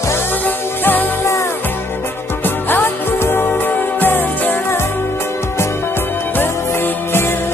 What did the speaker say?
Kadangkala aku berjalan, berpikir.